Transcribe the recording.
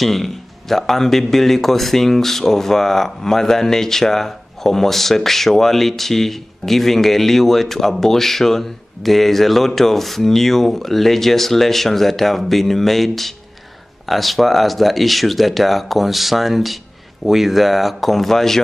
The unbiblical things of Mother Nature, homosexuality, giving a leeway to abortion. There is a lot of new legislations that have been made as far as the issues that are concerned with conversion.